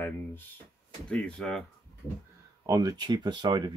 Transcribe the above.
Lens. These are on the cheaper side of